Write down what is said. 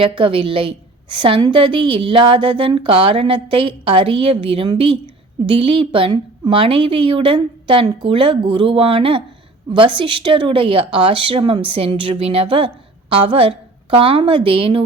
பிறக்கவில்லை. சந்ததி இல்லாததன் காரணத்தை அறிய விரும்பி திலீபன் மனைவியுடன் தன் குல குருவான வசிஷ்டருடைய ஆசிரமம் சென்று வினவ, அவர் காமதேனு.